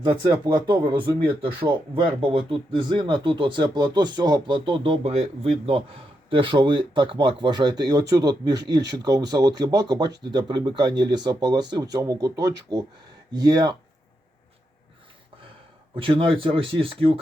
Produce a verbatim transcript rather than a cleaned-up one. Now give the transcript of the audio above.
На це плато, ви розумієте, що Вербове тут низина, тут оце плато, з цього плато добре видно те, що ви Токмак вважаєте. І оцю тут між Ільченковим і Солодким Баком, бачите, де примикання лісополоси, в цьому куточку є, починаються російські.